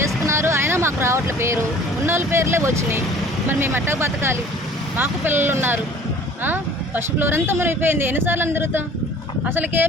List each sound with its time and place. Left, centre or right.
0.3 s boat: right
2.0 s speech: right